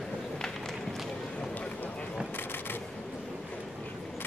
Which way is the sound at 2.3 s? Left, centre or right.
Left.